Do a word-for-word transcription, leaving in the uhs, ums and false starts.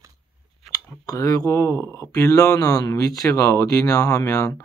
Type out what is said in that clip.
그리고 빌런은 위치가 어디냐 하면.